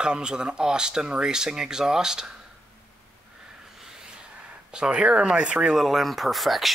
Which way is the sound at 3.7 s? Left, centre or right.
Centre.